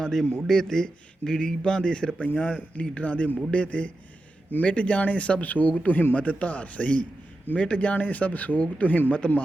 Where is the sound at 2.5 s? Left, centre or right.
Left.